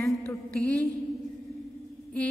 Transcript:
तो टी।